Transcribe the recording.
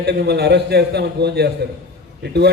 మిమ్మల్ని అరెస్ట్ చేస్తామని ఫోన్ చేస్తారు. ఇటువంటి.